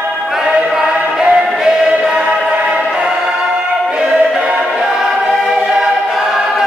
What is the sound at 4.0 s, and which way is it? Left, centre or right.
Choir, centre.